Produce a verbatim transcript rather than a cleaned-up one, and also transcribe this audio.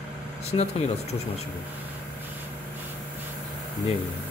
신나탕이라서 조심하시고. 네.